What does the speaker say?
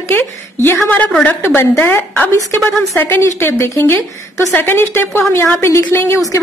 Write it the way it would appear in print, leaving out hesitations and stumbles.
के ये हमारा प्रोडक्ट बनता है। अब इसके बाद हम सेकंड स्टेप देखेंगे, तो सेकंड स्टेप को हम यहाँ पे लिख लेंगे। उसके